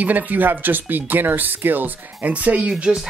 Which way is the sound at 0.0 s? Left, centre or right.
Right.